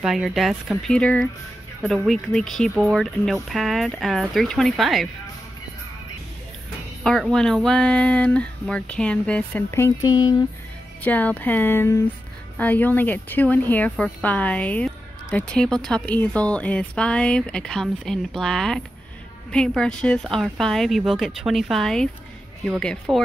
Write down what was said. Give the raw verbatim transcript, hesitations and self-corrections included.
By your desk computer, little weekly keyboard notepad, uh, three twenty-five. Art one oh one, more canvas and painting, gel pens. Uh, you only get two in here for five. The tabletop easel is five. It comes in black. Paintbrushes are five. You will get twenty-five. You will get four.